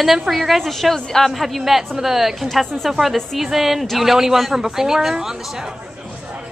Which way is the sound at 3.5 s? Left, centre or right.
Centre.